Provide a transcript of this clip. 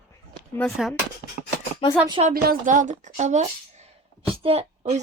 Masam. Masam şu an biraz dağınık ama işte o yüzden.